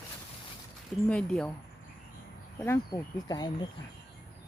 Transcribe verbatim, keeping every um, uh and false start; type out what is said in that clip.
เป็นหน่วยเดียว กำลังปลูกปีกายเลยค่ะ